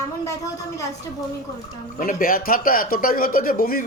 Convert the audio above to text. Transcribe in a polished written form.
এমন ব্যথা হতো আমি লাস্টে বমি করতাম। মানে ব্যথাটা এতটাই হতো যে বমি।